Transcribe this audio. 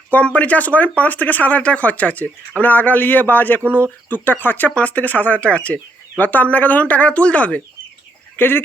Company চাষ করেন 5 থেকে 7 হাজার টাকা খরচা আছে আপনার, আগড়া নিয়ে বা যে কোনো টুকটাক খরচা 5 থেকে 7 হাজার টাকা আছে। এবার তো আপনাকে ধরুন টাকাটা তুলতে হবে, কেউ যদি।